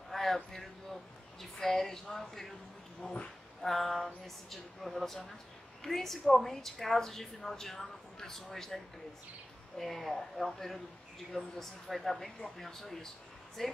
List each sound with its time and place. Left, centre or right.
0.1 s a woman's voice: centre
3.0 s speech: left
3.6 s a woman's voice: centre